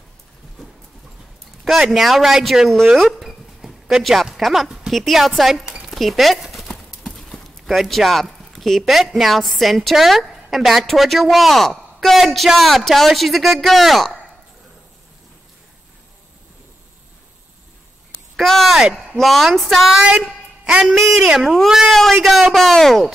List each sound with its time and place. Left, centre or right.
1.6 s speech: centre
5.9 s horse: centre
6.7 s clip-clop: centre
7.6 s speech: centre
18.4 s speech: centre
20.1 s a sound: centre
20.8 s speech: centre